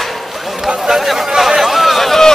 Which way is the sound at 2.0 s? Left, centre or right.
Centre.